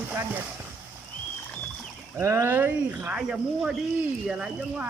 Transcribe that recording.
กันเนี่ย เอ้ย ขาอย่ามั่วดิ อะไรจังหวะ